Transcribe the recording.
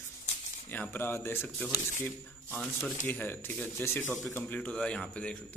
यहाँ पर आप देख सकते हो इसकी आंसर की है, ठीक है। जैसे टॉपिक कंप्लीट होता है यहाँ पे देख सकते हो।